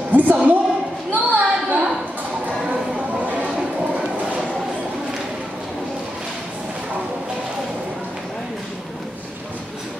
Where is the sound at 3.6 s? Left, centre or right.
Right.